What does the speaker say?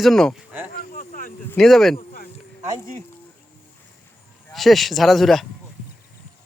জন্য নিয়ে যাবেন? শেষ ঝাড়াঝুড়া।